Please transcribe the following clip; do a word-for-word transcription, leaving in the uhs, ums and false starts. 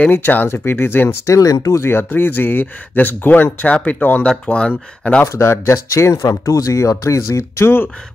Any chance if it is in still in two G or three G, just go and tap it on that one, and after that just change from two G or three G to